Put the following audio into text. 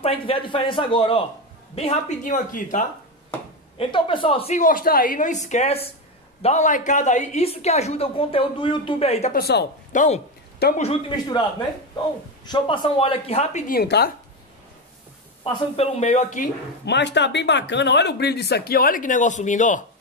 Pra gente ver a diferença agora, ó. Bem rapidinho aqui, tá? Então, pessoal, se gostar aí, não esquece, dá uma likeada aí. Isso que ajuda o conteúdo do YouTube aí, tá, pessoal? Então, tamo junto e misturado, né? Então, deixa eu passar um óleo aqui rapidinho, tá? Passando pelo meio aqui, mas tá bem bacana. Olha o brilho disso aqui, olha que negócio lindo, ó.